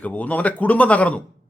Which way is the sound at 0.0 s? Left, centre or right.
Left.